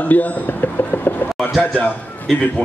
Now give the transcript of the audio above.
Zambia. Wataja hivi.